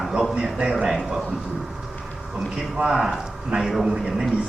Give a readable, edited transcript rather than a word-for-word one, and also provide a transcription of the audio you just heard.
ลบเนี่ยได้แรงกว่าคนอื่น ผมคิดว่าในโรงเรียนไม่มี